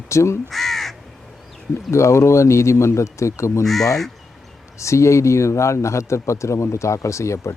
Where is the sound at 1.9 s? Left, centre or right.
Left.